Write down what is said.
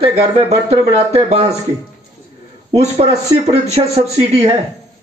घर में बर्तन बनाते हैं बांस की, उस पर 80% सब्सिडी है।